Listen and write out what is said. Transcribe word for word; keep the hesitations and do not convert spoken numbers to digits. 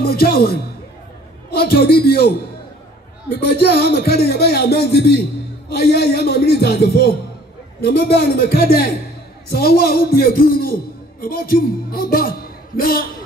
Motwa wɔn ɔtɔ bi bio. Mebɛgye ha meka dɛ yɛbɛyɛ amandze bi ɔyɛ yɛ maame ne dzadzefo na mebɛɛ no meka dɛ sɛ ɔwɔ a wobu eduru no ɛbɛtum aba na.